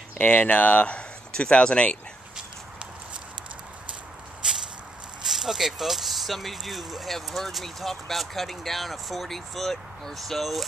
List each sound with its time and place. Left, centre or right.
0.2 s speech: left
4.4 s a sound: centre
5.2 s speech: centre